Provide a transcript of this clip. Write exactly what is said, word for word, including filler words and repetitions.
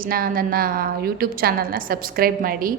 ನನ್ನ ಯೂಟ್ಯೂಬ್ ಚಾನಲ್ನ ಸಬ್ಸ್ಕ್ರೈಬ್ ಮಾಡಿ.